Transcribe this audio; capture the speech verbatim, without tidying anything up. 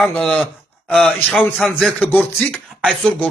իշխանության ձեռքը գործիք, այսօր։